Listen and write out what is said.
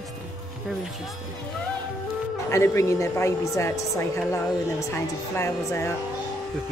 Very interesting. And they're bringing their babies out to say hello, and there was handing flowers out.